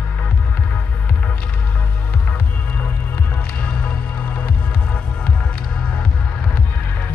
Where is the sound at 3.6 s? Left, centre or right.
Centre.